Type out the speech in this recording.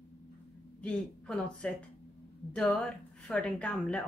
Vi på något sätt dör för den gamla.